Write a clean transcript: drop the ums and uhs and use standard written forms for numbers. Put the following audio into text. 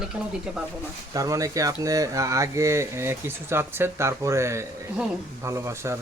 কেন দিতে পারবো না? তার মানে কি আপনি আগে কিছু চাচ্ছেন, তারপরে ভালোবাসার।